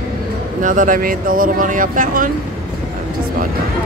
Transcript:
Now that I made the little money off that one, I'm just about done.